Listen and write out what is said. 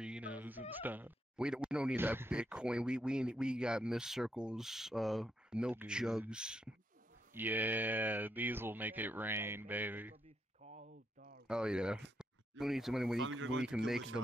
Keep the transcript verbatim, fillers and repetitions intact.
And stuff. We don't, we don't need that Bitcoin. We we we got Miss Circle's uh milk Dude. Jugs. Yeah, these will make it rain, baby. Oh yeah. Who needs money when you, when you can make the